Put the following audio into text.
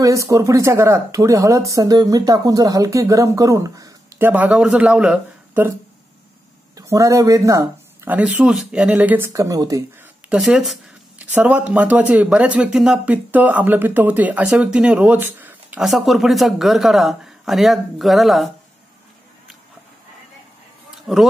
वेळेस कोरफडीच्या गरात थोडी हळद, संदेव मीठ टाकून जर हलके गरम करून त्या भागावर जर लावलं तर होणाऱ्या वेदना आणि सूज याने लगेच कमी होते. तसेच सर्वात महत्त्वाचे, बऱ्याच व्यक्तींना पित्त, आम्लपित्त होते. अशा व्यक्तीने रोज असा कोरफडीचा गर काढा आणि या गराला रोज.